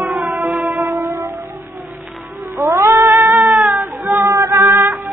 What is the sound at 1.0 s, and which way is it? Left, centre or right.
Music, right.